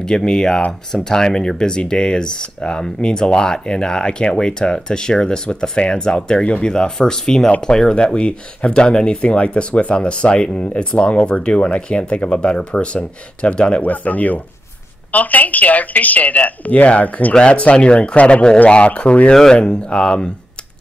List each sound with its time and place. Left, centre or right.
0.0 s speech: centre
13.8 s speech: left
17.3 s speech: left